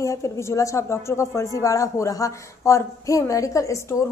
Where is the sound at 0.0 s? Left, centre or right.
Left.